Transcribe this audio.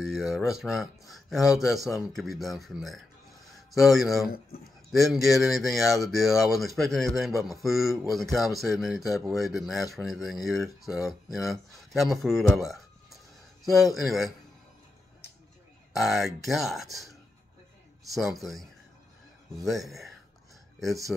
the restaurant and hope that something could be done from there. So, you know, didn't get anything out of the deal. I wasn't expecting anything but my food. Wasn't compensated in any type of way. Didn't ask for anything either. So, you know, got my food, I left. So, anyway, I got something there. It's